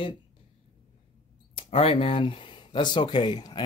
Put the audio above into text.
All right, man. That's okay.